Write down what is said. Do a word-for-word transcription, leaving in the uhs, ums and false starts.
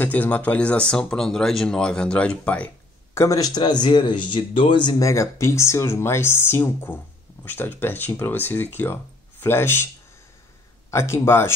Certeza uma atualização para o Android nove, Android Pie. Câmeras traseiras de doze megapixels mais cinco. Vou mostrar de pertinho para vocês aqui, ó. Flash. Aqui embaixo.